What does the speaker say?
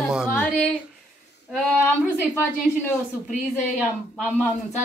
Mami. Am vrut să-i facem și noi o surpriză, am anunțat.